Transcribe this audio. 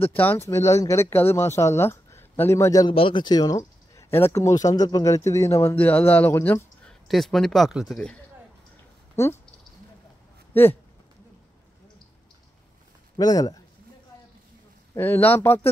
இந்த சான்ஸ் எல்லாருக்கும் கிடைக்காது. மாஷா அல்லாஹ் நலிமாஜாருக்கு பறக்க செய்யணும். எனக்கும் ஒரு சந்தர்ப்பம் கிடைச்சது. என்னை வந்து அதால் கொஞ்சம் டேஸ்ட் பண்ணி பார்க்குறதுக்கு. ஏ விளங்கலை. நான் பார்த்த.